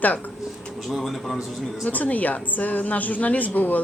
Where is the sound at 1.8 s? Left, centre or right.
Left.